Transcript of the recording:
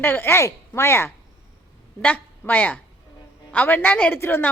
ஏய் மாயா, இந்தா மாயா, அவன் தானே எடுத்துட்டு வந்தான்.